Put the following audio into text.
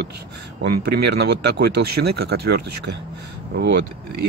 Он примерно вот такой толщины, как отверточка. Вот. И